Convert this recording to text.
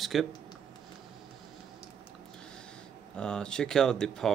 Skip. Check out the power.